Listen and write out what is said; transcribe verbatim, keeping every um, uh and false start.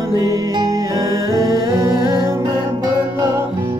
है, मैं भला।